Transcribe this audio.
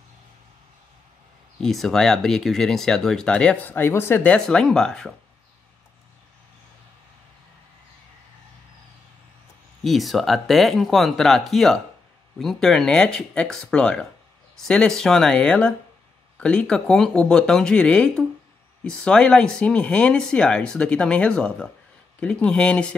Isso, vai abrir aqui o gerenciador de tarefas. Aí você desce lá embaixo, ó. Isso, até encontrar aqui, ó, o Internet Explorer. Seleciona ela, clica com o botão direito e só ir lá em cima e reiniciar. Isso daqui também resolve, ó. Clica em reiniciar.